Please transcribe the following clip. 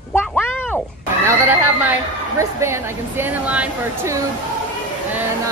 Wow, wow! Now that I have my wristband, I can stand in line for a tube and